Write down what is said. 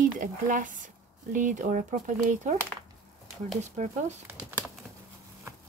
A glass lid or a propagator for this purpose.